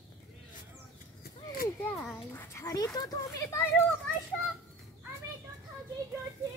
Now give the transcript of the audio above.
আমি যাই। ছাড়ি তো তুমি ভালোবাসা, আমি তো থাকি।